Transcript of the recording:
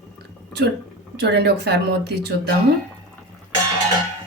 చూడండి, ఒకసారి మూత తీసి చూద్దాము.